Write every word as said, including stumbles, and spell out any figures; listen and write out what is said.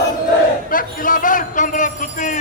Press ক্লাবের কর্মসূচি।